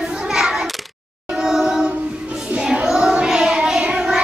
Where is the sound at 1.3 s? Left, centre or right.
Centre.